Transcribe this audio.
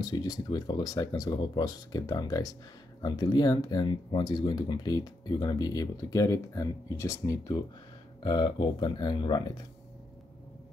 So you just need to wait a couple of seconds for the whole process to get done, guys, until the end. And once it's going to complete, you're going to be able to get it, and you just need to open and run it.